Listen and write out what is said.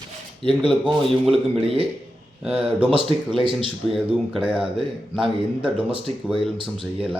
எங்களுக்கும் இவங்களுக்கும் இடையே டொமஸ்டிக் ரிலேஷன்ஷிப் எதுவும் கிடையாது. நாங்கள் எந்த டொமஸ்டிக் வயலன்ஸும் செய்யலை.